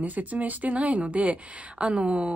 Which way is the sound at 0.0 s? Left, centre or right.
Right.